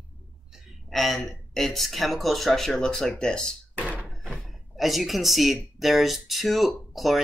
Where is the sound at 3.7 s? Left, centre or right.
Right.